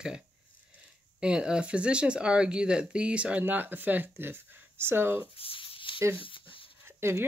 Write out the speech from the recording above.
Okay. And physicians argue that these are not effective. So if you're